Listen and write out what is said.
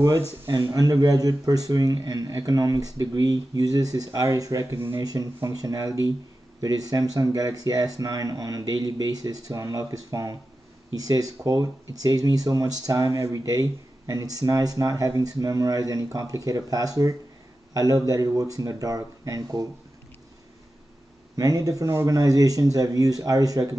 Woods, an undergraduate pursuing an economics degree, uses his iris recognition functionality with his Samsung Galaxy S9 on a daily basis to unlock his phone. He says, quote, "It saves me so much time every day, and it's nice not having to memorize any complicated password. I love that it works in the dark," end quote. Many different organizations have used iris recognition.